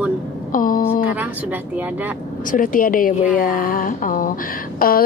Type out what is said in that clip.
Oh. Sekarang sudah tiada. Sudah tiada ya, Bu ya. Oh.